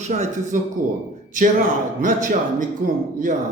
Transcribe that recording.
Нарушаете закон. Вчера начальником я.